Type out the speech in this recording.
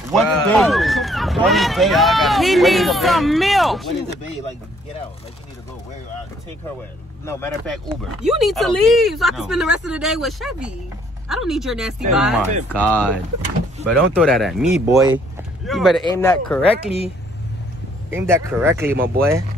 What's babe? What is babe? He needs some milk. What is a babe? Like, get out. Like, you need to go. Where? Take her where? No, matter of fact, Uber. You need to leave so I can spend the rest of the day with Chevy. I don't need your nasty vibes. Oh my God. But don't throw that at me, boy. You better aim that correctly. Aim that correctly, my boy.